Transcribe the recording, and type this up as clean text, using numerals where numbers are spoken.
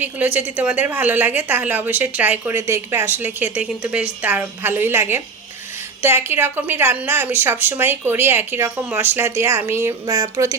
এগুলো যদি তোমাদের ভালো লাগে তাহলে অবশ্যই ট্রাই করে দেখবে, আসলে খেতে কিন্তু বেশ ভালোই লাগে। তো একই রকমই রান্না আমি সবসময়ই করি, একই রকম মশলা দিয়ে আমি প্রতি।